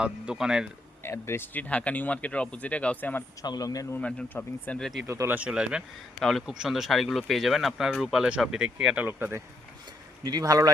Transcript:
দোকানের অ্যাড্রেসটি ঢাকা নিউ মার্কেটের অপোজিটে গাউসিয়া মার্কেট সংলগ্ন নূর ম্যানশন শপিং সেন্টারে তৃতীয়তলা চলে আসবেন, তাহলে খুব সুন্দর শাড়িগুলো পেয়ে যাবেন আপনার রূপালয় শপটি থেকে। ক্যাটালগটাতে যদি ভালো লাগে।